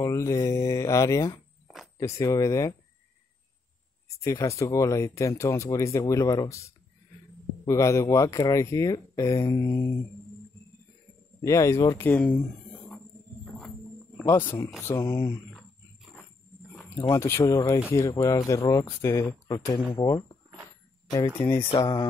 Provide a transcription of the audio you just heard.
All the area you see over there still has to go like 10 tons. Where is the wheelbarrows? We got the walker right here, and yeah, it's working awesome. So I want to show you right here where are the rocks, the retaining wall. Everything is.